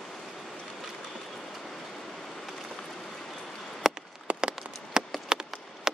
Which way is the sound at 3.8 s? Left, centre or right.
Centre.